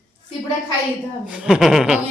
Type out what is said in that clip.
સીપડા ખાઈ લીધા અમે.